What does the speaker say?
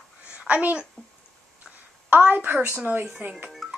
I mean, I personally think